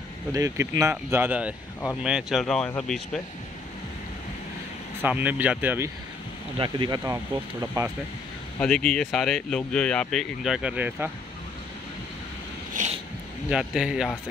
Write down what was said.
तो देखिए कितना ज़्यादा है और मैं चल रहा हूँ ऐसा बीच पे। सामने भी जाते हैं अभी और जाके दिखाता हूँ आपको थोड़ा पास में। और देखिए ये सारे लोग जो यहाँ पे इंजॉय कर रहे हैं ऐसा। जाते हैं यहाँ से।